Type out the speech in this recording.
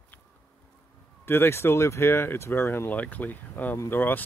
Do they still live here? It's very unlikely. There are